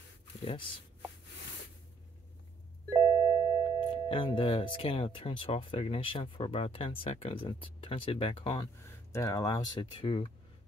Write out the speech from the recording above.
Yes. And the scanner turns off the ignition for about 10 seconds and turns it back on. That allows it to